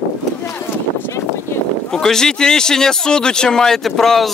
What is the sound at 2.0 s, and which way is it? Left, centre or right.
Speech, centre.